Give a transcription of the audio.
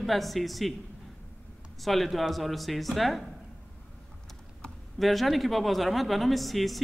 به CC. سال 2013 version ی که با بازار آمد به نام CC.